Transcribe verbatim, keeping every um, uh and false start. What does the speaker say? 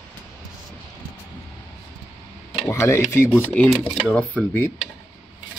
وهلاقي فيه جزئين لرف البيض.